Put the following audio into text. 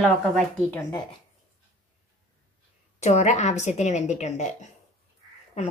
വെള്ളമൊക്കെ വറ്റിയിട്ടുണ്ട്. ചോറ് ആവശ്യത്തിന് വെന്തിട്ടുണ്ട്.